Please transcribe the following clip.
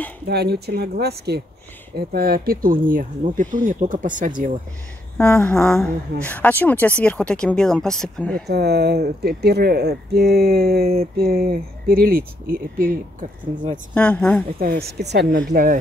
Да, анютиноглазки. Это петунья. Но петунья только посадила. Ага. Угу. А чем у тебя сверху таким белым посыпано? Это перелит. Как это называется? Ага. Это специально для